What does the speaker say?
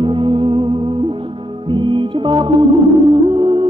ពីច្បាប់។